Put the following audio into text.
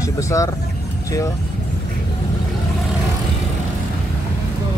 Masih besar, kecil.